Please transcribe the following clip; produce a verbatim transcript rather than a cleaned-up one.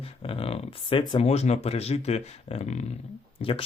Е, Все це можна пережити, ем, якщо